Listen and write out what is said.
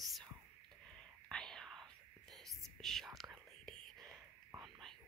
So I have this chakra lady on my